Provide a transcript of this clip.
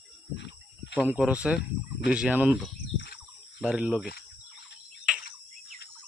কম খরচে বেশি আনন্দ বাড়ির লোকে।